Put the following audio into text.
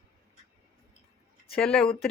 છેલ્લે ઉતરી.